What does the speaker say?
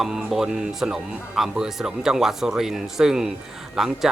ำบลสนมอำเภอสนมจังหวัดสุรินทร์ซึ่งหลังจา